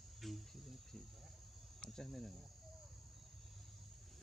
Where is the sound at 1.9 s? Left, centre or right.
Centre.